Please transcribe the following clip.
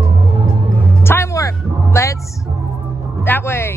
Time warp. Let's that way.